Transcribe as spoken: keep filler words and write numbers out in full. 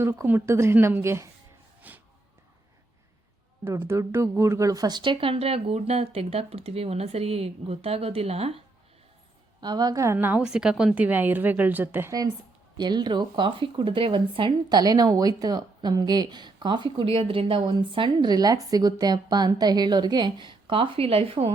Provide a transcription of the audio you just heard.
ಚುರುಕು ಮುಟ್ಟಿದ್ರೆ ನಮಗೆ ದೊಡ್ಡ ದೊಡ್ಡ ಗೂಡುಗಳು. ಫಸ್ಟೇ ಕಂಡ್ರೆ ಆ ಗೂಡನ್ನ ತೆಗ್ದಾಕ್ಬಿಡ್ತೀವಿ, ಒಂದೊಂದ್ಸರಿ ಗೊತ್ತಾಗೋದಿಲ್ಲ. ಆವಾಗ ನಾವು ಸಿಕ್ಕಾಕೊಂತೀವಿ ಆ ಇರುವೆಗಳ ಜೊತೆ. ಫ್ರೆಂಡ್ಸ್, ಎಲ್ಲರೂ ಕಾಫಿ ಕುಡಿದ್ರೆ ಒಂದು ಸಣ್ಣ ತಲೆನೋವು ಹೋಯ್ತು ನಮಗೆ, ಕಾಫಿ ಕುಡಿಯೋದ್ರಿಂದ ಒಂದು ಸಣ್ಣ ರಿಲ್ಯಾಕ್ಸ್ ಸಿಗುತ್ತೆ ಅಪ್ಪ ಅಂತ ಹೇಳೋರಿಗೆ ಕಾಫಿ ಲೈಫು.